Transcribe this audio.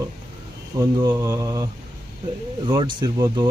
ಒಂದು ರೋಡ್ಸ್ ಇರ್ಬೋದು.